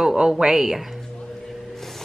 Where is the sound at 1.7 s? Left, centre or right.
Centre.